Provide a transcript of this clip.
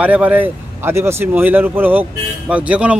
বারে বারে আদিবাসী মহিলার উপরে হোক বা যে কোনো।